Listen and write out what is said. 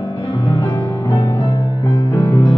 (no speech)